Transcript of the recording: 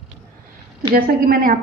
तो जैसा कि मैंने यहाँ।